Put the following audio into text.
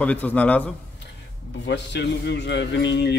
Powiedz, co znalazł. Bo właściciel mówił, że wymienili